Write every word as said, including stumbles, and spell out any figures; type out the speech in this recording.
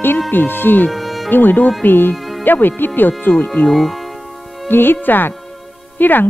𪜶致死，因为女婢犹未得著自由。二一节，彼人。